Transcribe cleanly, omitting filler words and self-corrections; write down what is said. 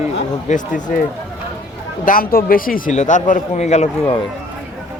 বেচতেছে। দাম তো বেশিই ছিল, তারপরে কমে গেল কিভাবে?